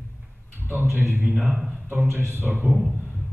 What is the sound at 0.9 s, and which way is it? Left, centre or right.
Speech, right.